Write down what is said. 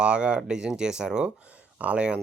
బాగా డిజైన్ చేశారు ఆలయం.